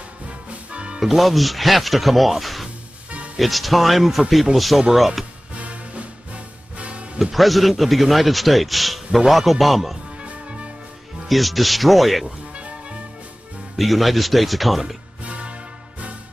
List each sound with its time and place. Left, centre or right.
0.5 s music: right
1.0 s a man's voice: centre
5.5 s music: right
7.3 s a man's voice: centre
10.2 s music: right
11.2 s a man's voice: centre
12.5 s music: right
13.7 s a man's voice: centre
15.2 s music: right